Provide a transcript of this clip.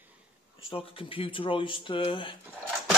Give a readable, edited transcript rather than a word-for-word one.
It's like a computerised.